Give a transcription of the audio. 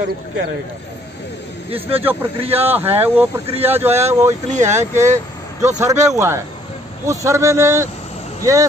रुख क्या रहेगा? इसमें जो प्रक्रिया है वो प्रक्रिया जो है वो इतनी है कि जो सर्वे हुआ है उस सर्वे ने ये।